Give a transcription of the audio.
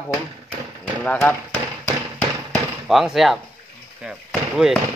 ผม นะครับ ของแซ่บ แซ่บ ลุย